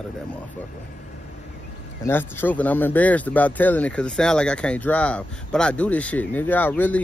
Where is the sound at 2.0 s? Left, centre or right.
Centre.